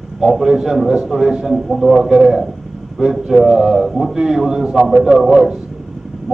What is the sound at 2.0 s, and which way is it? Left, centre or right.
A man's voice, right.